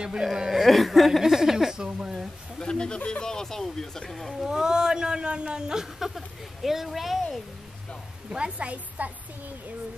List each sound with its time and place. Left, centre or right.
0.2 s speech: centre
0.7 s chuckle: centre
1.2 s a sound: centre
1.9 s speech: right
2.6 s speech: left
4.4 s speech: centre
8.3 s a woman's voice: right